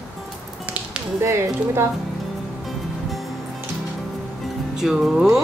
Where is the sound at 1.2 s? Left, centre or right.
Right.